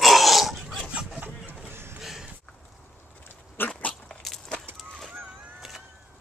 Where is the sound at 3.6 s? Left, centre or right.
Left.